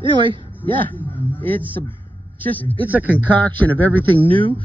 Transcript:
Anyway, yeah, it's a concoction of everything new.